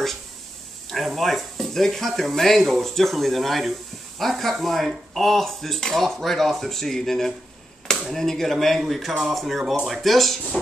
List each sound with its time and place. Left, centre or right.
0.8 s speech: centre